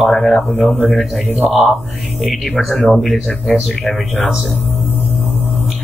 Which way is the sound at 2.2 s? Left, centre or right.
Centre.